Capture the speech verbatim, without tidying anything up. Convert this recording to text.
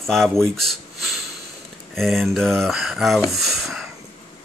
Five weeks, and uh, I've